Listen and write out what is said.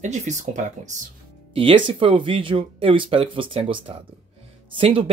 É difícil comparar com isso. E esse foi o vídeo, eu espero que você tenha gostado. Sendo bem